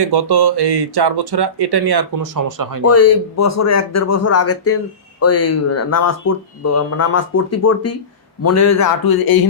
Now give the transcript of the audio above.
গত এই 4 বছরে এটা নিয়ে আর কোনো সমস্যা হয়নি? ওই বছরে 1-1.5 বছর আগের দিন ওই নামাজ পড়তে পড়তে মনে হয় যে আটু এই।